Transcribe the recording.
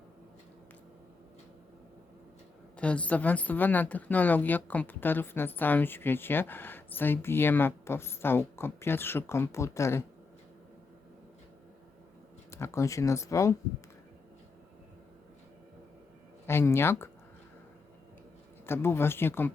To jest zaawansowana technologia komputerów na całym świecie. Z IBM-a powstał pierwszy komputer. Jak on się nazywał? ENIAC. To był właśnie komputer.